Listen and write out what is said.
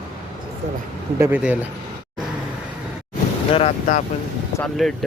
चला डबे द्यायला. तर आता आपण चाललोय.